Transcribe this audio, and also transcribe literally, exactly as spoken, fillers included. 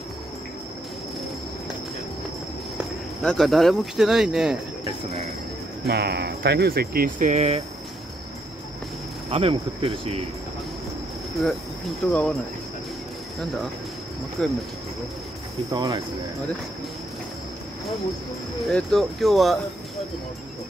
なんか誰も来てないね。ですね。まあ台風接近して雨も降ってるし、ピントが合わない。なんだ、真っ暗になっちゃったぞ。ピント合わないですね。あれ、えっと今日は。